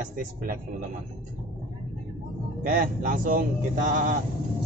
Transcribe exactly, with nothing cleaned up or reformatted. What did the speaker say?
Prestige Black teman-teman. Oke, langsung kita.